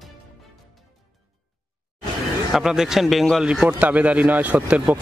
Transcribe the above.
আপনারা দেখছেন বেঙ্গল রিপোর্ট, তাবেদারি নয় সত্যের পক্ষে।